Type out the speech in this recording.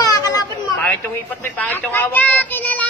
Kalaban mo. Pangit yung ipat, may pangit yung hawak ko.